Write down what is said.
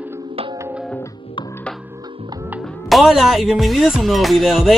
Hola y bienvenidos a un nuevo video de